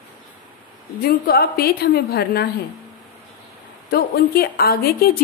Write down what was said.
जिनको अब पेट हमें भरना है, तो उनके आगे के।